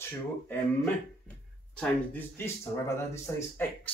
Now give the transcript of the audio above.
2m times this distance, right? But that distance is x.